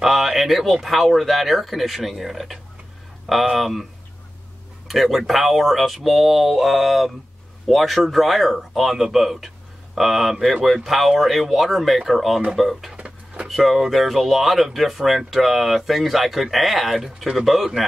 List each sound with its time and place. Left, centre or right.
0.0 s speech: centre
4.8 s speech: centre
12.9 s a sound: right
13.5 s a man's voice: centre